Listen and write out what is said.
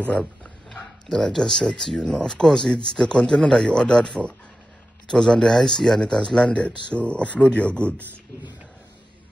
Proverb that I just said to you now. Of course, it's the container that you ordered for. It was on the high sea and it has landed. So offload your goods.